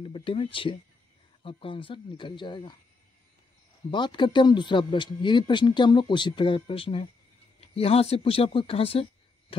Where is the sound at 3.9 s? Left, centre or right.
Centre.